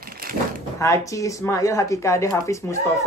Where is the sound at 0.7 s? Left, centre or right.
Centre.